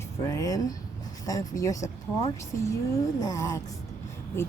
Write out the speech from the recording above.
Friend, thanks for your support. See you next.